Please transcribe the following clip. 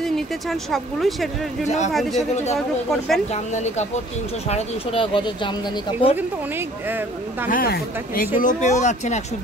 নিতে চান সবগুলোই, সেটার জন্য ভাইদের সাথে যোগাযোগ করবেন। জামদানি কাপড় 300 350 টাকা গজের জামদানি কাপড়, এগুলো কিন্তু অনেক দামি কাপড় দেখেন, এগুলো পেয়েও যাচ্ছেন 100।